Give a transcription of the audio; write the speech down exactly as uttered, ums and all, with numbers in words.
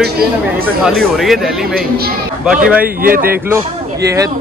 Train अब यहीं पे खाली हो रही है दिल्ली में ही। बाकी भाई ये देख लो, ये है।